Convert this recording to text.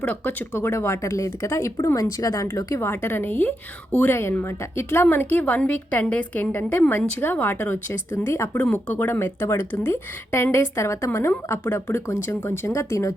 ఇప్పుడు ఒక్క చుక్క కూడా వాటర్ లేదు కదా, ఇప్పుడు మంచిగా దాంట్లోకి వాటర్ అనేవి ఊరాయి అనమాట. ఇట్లా మనకి 1 వీక్ 10 డేస్కి ఏంటంటే మంచిగా వాటర్ వచ్చేస్తుంది. అప్పుడు ముక్క కూడా మెత్తబడుతుంది. 10 డేస్ తర్వాత మనం అప్పుడప్పుడు కొంచెం కొంచెంగా తినొచ్చు.